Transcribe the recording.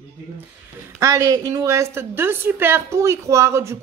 Allez, il nous reste deux super pour y croire. Du